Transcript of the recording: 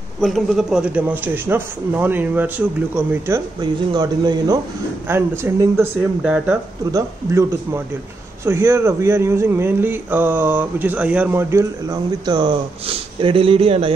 Welcome to the project demonstration of non-invasive glucometer by using Arduino Uno and sending the same data through the Bluetooth module. So here we are using mainly which is IR module along with red LED and IR.